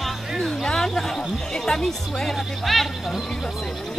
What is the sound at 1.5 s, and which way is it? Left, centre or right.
Speech, centre.